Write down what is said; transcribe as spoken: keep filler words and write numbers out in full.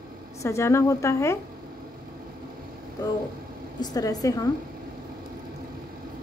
सजाना होता है। तो इस तरह से हम।